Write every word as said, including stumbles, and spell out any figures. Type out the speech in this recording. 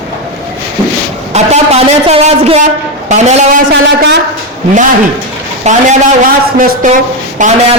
आता पाण्याचा वास घ्या. पाण्याला वास आला का? नाही. पाण्याला वास नसतो. पाण्याला.